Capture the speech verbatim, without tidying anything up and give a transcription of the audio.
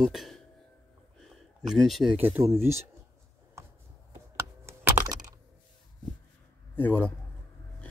Donc, je viens ici avec un tournevis. Et voilà.